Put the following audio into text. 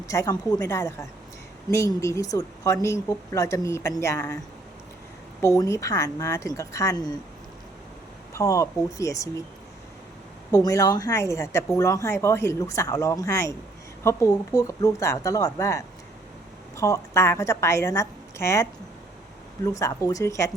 ใช้คำพูดไม่ได้หรอกค่ะ นิ่งดีที่สุด พอนิ่งปุ๊บเราจะมีปัญญา ปูนี้ผ่านมาถึงกับขั้น พ่อปูเสียชีวิต ปูไม่ร้องไห้เลยค่ะ แต่ปูร้องไห้เพราะเห็นลูกสาวร้องไห้ เพราะปูพูดกับลูกสาวตลอดว่าพ่อตาเขาจะไปแล้วนะแคท ลูกสาวปูชื่อแคท